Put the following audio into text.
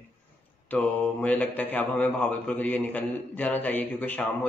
तो मुझे लगता है कि अब हमें बहावलपुर के लिए निकल जाना चाहिए क्योंकि शाम हो।